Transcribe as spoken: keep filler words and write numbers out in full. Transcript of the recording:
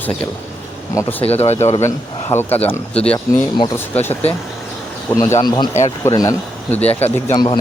Cycle motor cycle চালাতে পারবেন, হালকা যান। যদি আপনি মোটর সাইকেলের সাথে কোনো যানবাহন অ্যাড করে নেন, যদি একাধিক যানবাহন।